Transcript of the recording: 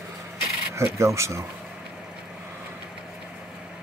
Het goes though.